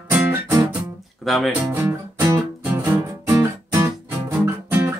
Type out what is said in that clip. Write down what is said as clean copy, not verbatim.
그 다음에.